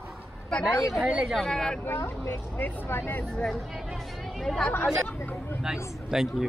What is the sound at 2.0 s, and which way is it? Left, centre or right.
Speech, left.